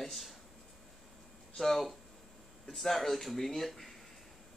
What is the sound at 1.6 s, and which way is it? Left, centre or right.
Speech, centre.